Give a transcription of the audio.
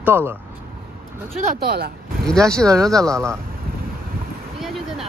到了。我知道到了。你联系的人在哪了？应该就在哪。